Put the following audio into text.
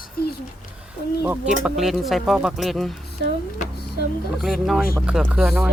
บอกเก็บบักเลนใส่พ่อบักเลน บักเลนน้อย บักเขือเຄືອນ້ອ